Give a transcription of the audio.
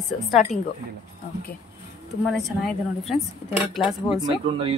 Starting. Okay, ತುಂಬಾ ಚೆನ್ನಾಗಿದೆ ನೋಡಿ ಫ್ರೆಂಡ್ಸ್. ಇದೆಲ್ಲ ಗ್ಲಾಸ್ ಬೌಲ್ಸ್.